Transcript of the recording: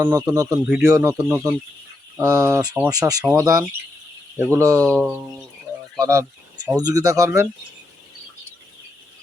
নতুন নতুন ভিডিও, নতুন নতুন সমস্যার সমাধান এগুলো করার সহযোগিতা করবেন।